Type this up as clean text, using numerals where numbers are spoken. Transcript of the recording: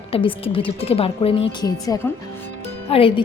একটা বিস্কিট ভেতর থেকে বার করে নিয়ে খেয়েছে এখন। আর এদিকে।